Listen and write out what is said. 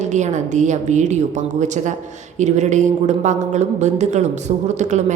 നൽകിയാണ് ദിയ വീഡിയോ പങ്കുവച്ചത്. ഇരുവരുടെയും കുടുംബാംഗങ്ങളും ബന്ധുക്കളും സുഹൃത്തുക്കളും.